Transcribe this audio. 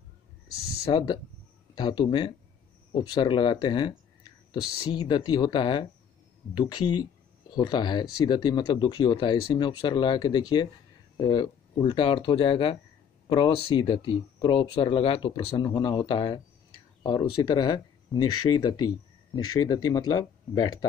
सद धातु में उपसर्ग लगाते हैं तो सीदति होता है, दुखी होता है। सीदति मतलब दुखी होता है। इसी में उपसर्ग लगा के देखिए उल्टा अर्थ हो जाएगा, प्रसीदति, प्र उपसर्ग लगा तो प्रसन्न होना होता है। और उसी तरह निषीदति, निषीदति मतलब बैठता।